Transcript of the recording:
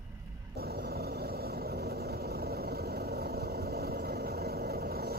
(no speech)